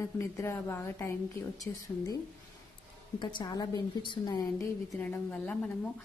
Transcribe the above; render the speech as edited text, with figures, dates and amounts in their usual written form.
మనకు నిద్ర బాగా టైంకి వచ్చేస్తుంది. ఇంకా చాలా బెనిఫిట్స్ ఉన్నాయండి ఇవి తినడం వల్ల. మనము.